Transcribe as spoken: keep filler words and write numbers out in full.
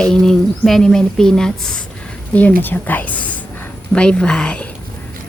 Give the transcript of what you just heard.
Kainin many many peanuts. Ayun na siya, guys. Bye bye.